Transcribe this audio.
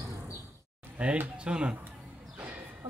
ئەی چۆنن؟